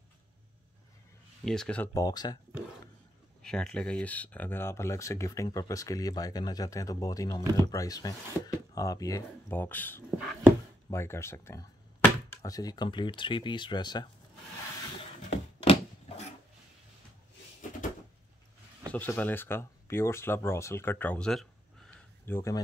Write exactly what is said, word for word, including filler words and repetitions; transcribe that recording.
ये इसके साथ बॉक्स है शैटले का। ये अगर आप अलग से गिफ्टिंग पर्पस के लिए बाय करना चाहते हैं तो बहुत ही नॉमिनल प्राइस में आप ये बॉक्स बाय कर सकते हैं। अच्छा जी, complete three piece dress है। सबसे पहले इसका प्योर स्लब रॉसल का ट्राउज़र, जो कि मैं।